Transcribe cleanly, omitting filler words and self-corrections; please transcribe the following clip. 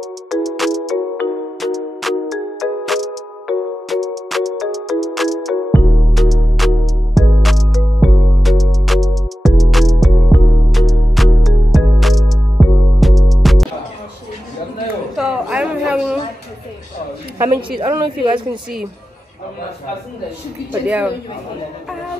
So I'm having ham and cheese. I don't know if you guys can see, but yeah.